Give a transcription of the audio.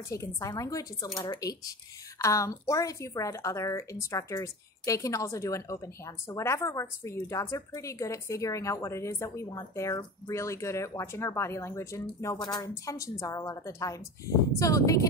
Taken sign language, it's a letter H. Or if you've read other instructors, they can also do an open hand. So whatever works for you. Dogs are pretty good at figuring out what it is that we want. They're really good at watching our body language and know what our intentions are a lot of the times. So they can